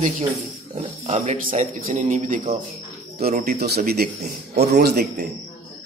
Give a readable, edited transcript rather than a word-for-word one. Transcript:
देखी होगी, है ना। आमलेट शायद किसी ने नहीं भी देखा हो, तो रोटी तो सभी देखते हैं और रोज देखते हैं।